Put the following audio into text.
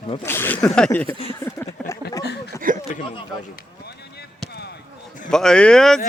No tak. Jest!